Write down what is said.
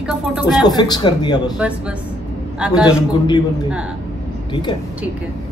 का फोटोग्राफ उसको फिक्स कर दिया बस। बस बस, वो जन्म कुंडली बन गई। हाँ। ठीक है, ठीक है।